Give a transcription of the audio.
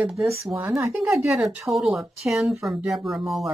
This one, I think I did a total of 10 from Deborah Muller.